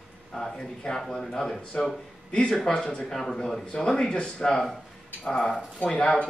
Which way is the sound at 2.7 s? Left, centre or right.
Left.